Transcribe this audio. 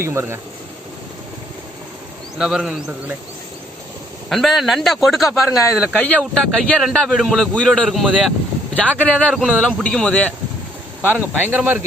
பாருங்க, என்ன பாருங்க நண்பர்களே. நண்பர்களே, நண்டை கொடுக்க பாருங்க. இதுல கையை விட்டா கையை ரெண்டா போயிடும் போல உயிரோட இருக்கும் போதே. ஜாக்கிரதையா தான் இருக்கணும் இதெல்லாம் பிடிக்கும் போதே. பாருங்க, பயங்கரமா இருக்கு.